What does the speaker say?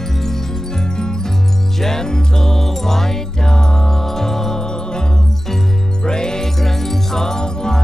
Gentle white dove, fragrance of